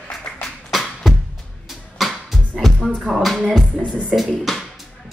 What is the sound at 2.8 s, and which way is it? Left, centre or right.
Music, centre.